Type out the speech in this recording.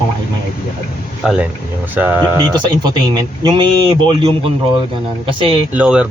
Kung may idea ka doon. Alin? Yung sa Dito sa infotainment, yung may volume control, ganun. Kasi lower.